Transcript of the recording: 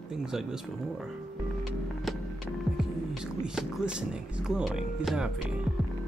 Things like this before. Like he's glistening, he's glowing, he's happy.